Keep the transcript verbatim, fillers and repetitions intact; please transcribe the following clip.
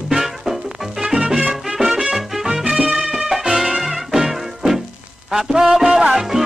Jacobo.